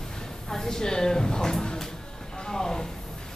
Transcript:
啊，这是澎湖，然后。